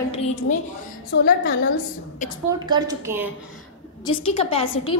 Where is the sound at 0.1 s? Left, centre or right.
Centre.